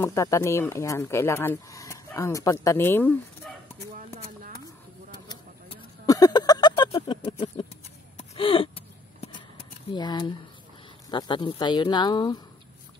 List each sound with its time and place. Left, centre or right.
0.0 s speech: centre
3.4 s bow-wow: centre
5.3 s a sound: centre
8.2 s gasp: left
9.8 s speech: centre